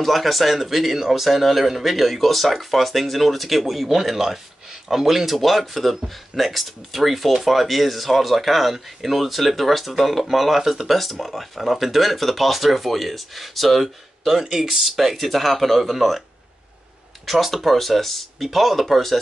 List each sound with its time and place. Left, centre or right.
0.0 s speech: centre
17.3 s speech: centre